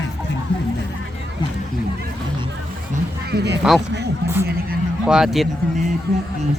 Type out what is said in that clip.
ทำขนมหวานอย่างเดียวนะคะเนาะส่วนใหญ่ เอา ใช้อบคอนเทียในการทำ พระอาทิตย์ คุณแม่พวก